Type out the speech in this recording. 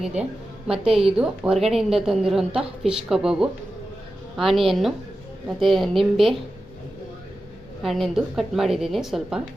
ಇದೆ. ಮತ್ತು ಇದು ಹೊರಗಡೆಯಿಂದ ತಂದಿರುವಂಥ ಫಿಶ್ ಕಬಾಬು, ಆನಿಯನ್ನು ಮತ್ತು ನಿಂಬೆ ಹಣ್ಣಿಂದು ಕಟ್ ಮಾಡಿದ್ದೀನಿ ಸ್ವಲ್ಪ.